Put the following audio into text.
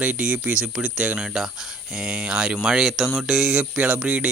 Rate guppies ഇപ്പോൾ എടുത്തേക്കണം കേട്ടോ. ആരും മഴയത്തൊന്നിട്ട് ഗപ്പികളെ ബ്രീഡ്.